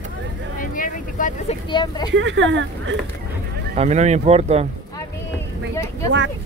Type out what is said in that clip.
El mío el 24 de septiembre. A mí no me importa. A mí, yo